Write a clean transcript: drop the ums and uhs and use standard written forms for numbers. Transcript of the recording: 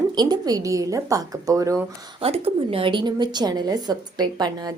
இந்த வீடியோவில் பார்க்க போகிறோம். அதுக்கு முன்னாடி நம்ம சேனலை சப்ஸ்கிரைப் பண்ணாத.